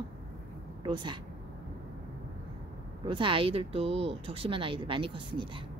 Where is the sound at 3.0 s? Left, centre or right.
Centre.